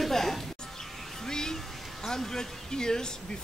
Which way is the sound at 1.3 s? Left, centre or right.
Left.